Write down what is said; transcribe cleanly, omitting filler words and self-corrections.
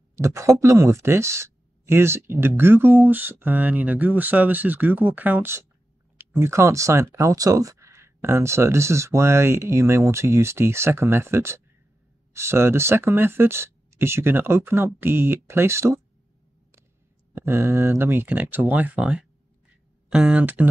The problem with this is the Googles and Google services, Google accounts, you can't sign out of. And so this is why you may want to use the second method. So the second method is you're going to open up the Play Store, and let me connect to Wi-Fi. And in the